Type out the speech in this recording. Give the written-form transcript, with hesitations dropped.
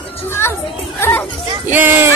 Yay!